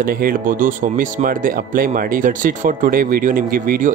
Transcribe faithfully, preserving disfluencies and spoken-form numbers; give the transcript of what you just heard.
ಹೇಳ್ಬೋದು. So miss ಮಾಡದೆ apply ಮಾಡಿ. That's it for today video. ನಿಮಗೆ ವಿಡಿಯೋ.